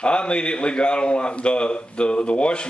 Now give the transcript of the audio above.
I immediately got on the washing.